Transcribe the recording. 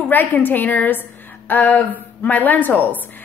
Red containers of my lentils.